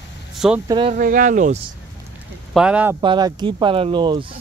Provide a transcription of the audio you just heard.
Son tres regalos para aquí, para los.